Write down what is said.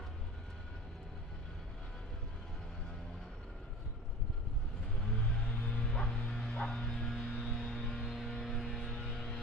(no speech)